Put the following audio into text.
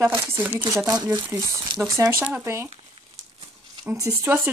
Parce que c'est lui que j'attends le plus. Donc c'est un chat européen. Donc c'est soit.